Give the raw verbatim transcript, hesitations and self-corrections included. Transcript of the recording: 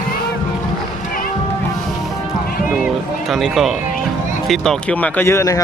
ดูทางนี้ก็ ที่ต่อคิวมาก็เยอะนะครับ